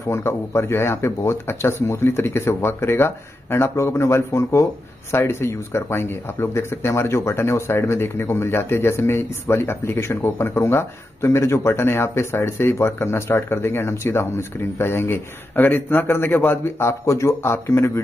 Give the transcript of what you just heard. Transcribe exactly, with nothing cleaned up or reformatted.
Phone का ऊपर जो है यहाँ पे बहुत अच्छा स्मूथली तरीके से वर्क करेगा एंड आप लोग अपने मोबाइल फोन को साइड से यूज कर पाएंगे। आप लोग देख सकते हैं हमारे जो बटन है वो साइड में देखने को मिल जाते हैं। जैसे मैं इस वाली एप्लीकेशन को ओपन करूंगा तो मेरे जो बटन है यहाँ पे साइड से ही वर्क करना स्टार्ट कर देंगे एंड हम सीधा होम स्क्रीन पे आ जाएंगे। अगर इतना करने के बाद भी आपको जो आपके मैंने।